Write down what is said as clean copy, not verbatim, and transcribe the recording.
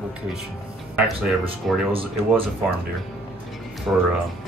Location. Actually ever scored. It was a farm deer for.